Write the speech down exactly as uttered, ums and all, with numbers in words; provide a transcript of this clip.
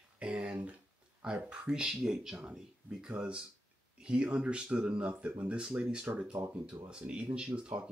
And I appreciate Johnny because he understood enough that when this lady started talking to us, and even she was talking